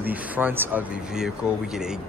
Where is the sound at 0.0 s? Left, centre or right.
Centre.